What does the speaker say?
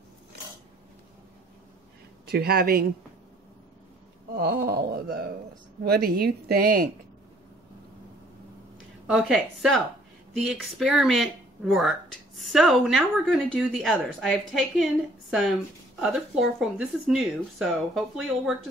To having all of those. What do you think? Okay, so the experiment worked. So now we're going to do the others. I have taken some other floral foam. This is new, so hopefully it'll work.